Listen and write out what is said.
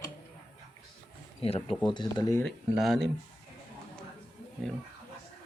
Hirap dukutin sa daliri. Ang lalim. Ayun.